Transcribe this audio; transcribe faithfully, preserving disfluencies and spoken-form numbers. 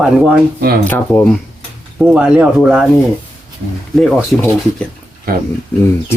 ฝันก่อน เออ ครับผม ผู้ว่าแล้วธุระนี่เลขออกสิบหกสิบเจ็ด ครับ อืม